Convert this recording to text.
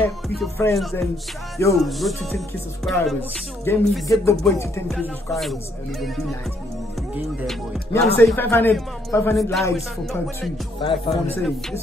With your friends, and yo, road to 10K subscribers. Get the boy to 10K subscribers, and we're gonna be nice, man. You gain there, boy. Me, I'm saying 500 likes for part 2. 500. You know what I'm saying? This.